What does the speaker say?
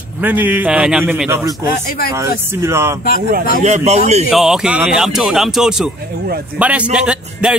Many languages in Ivory Coast are similar. Yeah, Baoulé. Oh, okay. Yeah, I'm told so. But there